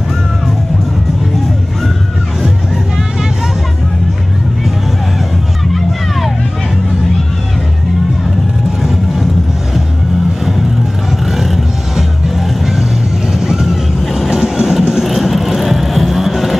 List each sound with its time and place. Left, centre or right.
5.7 s music: centre
8.8 s vehicle: centre
12.4 s music: centre
13.3 s vehicle: centre
14.0 s music: centre
14.3 s music: centre